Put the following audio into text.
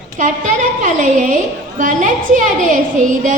கட்டடக்கலையை வளர்ச்சி அடைய செய்த.